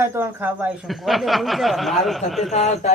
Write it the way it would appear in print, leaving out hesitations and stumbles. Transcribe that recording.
તો ખાવા આવીશું. ઊંઘવા દે, હુઈ જા. મારું થતે થાય.